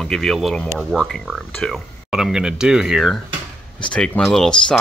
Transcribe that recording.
I'll give you a little more working room too. What I'm gonna do here is take my little